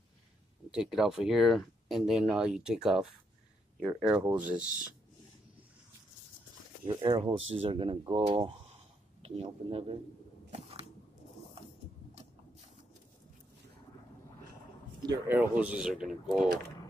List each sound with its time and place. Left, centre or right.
0.7 s speech: centre
6.8 s speech: centre
10.5 s a sound: right
15.0 s speech: centre